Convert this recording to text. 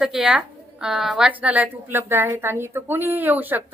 या वाचनालयात उपलब्ध आहेत आणि इथं कोणीही येऊ शकतं.